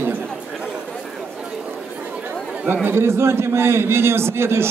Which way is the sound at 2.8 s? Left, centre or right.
Right.